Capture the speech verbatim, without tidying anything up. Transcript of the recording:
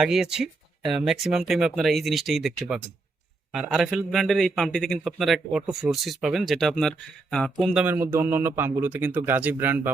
লাগিয়েছি, ম্যাক্সিমাম টাইমে আপনারা এই জিনিসটাই দেখতে পাবেন। আর আরএফএল ব্র্যান্ডের এই পাম্পটিতে কিন্তু আপনারা এক auto floor switch পাবেন, যেটা আপনার কম দামের মধ্যে অন্য অন্য পাম্পগুলোতে কিন্তু গাজী ব্র্যান্ড বা।